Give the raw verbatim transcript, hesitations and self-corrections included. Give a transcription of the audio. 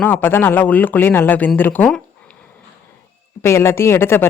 அப்போ தான் நல்லா உள்ளுக்குள்ளேயே நல்லா வெந்திருக்கும். இப்போ எல்லாத்தையும் எடுத்த.